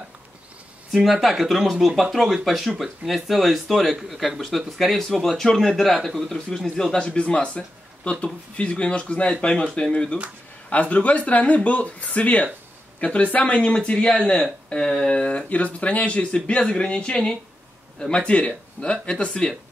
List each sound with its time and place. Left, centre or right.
0.9 s a man's voice: centre